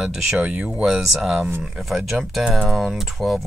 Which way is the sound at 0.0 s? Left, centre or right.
Centre.